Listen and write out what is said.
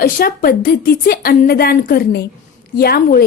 अशा पद्धतीचे अन्नदान करणे. यामुळे.